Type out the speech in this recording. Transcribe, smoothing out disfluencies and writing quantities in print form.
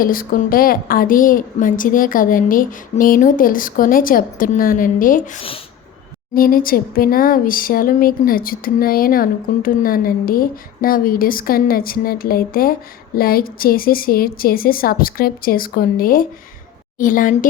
తెలుసుకుంటే అది మంచిదే కదండి. నేను తెలుసుకొనే చెప్తున్నానండి. నేను చెప్పిన విషయాలు మీకు నచ్చుతున్నాయని అనుకుంటున్నానండి. నా వీడియోస్ కానీ నచ్చినట్లయితే లైక్ చేసి, షేర్ చేసి, సబ్స్క్రైబ్ చేసుకోండి. ఇలాంటి.